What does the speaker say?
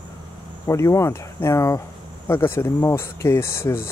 what you want. Now, like I said, in most cases,